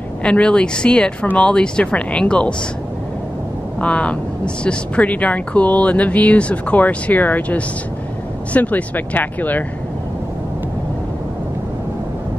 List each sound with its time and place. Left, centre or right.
0.2 s speech: centre
3.8 s speech: centre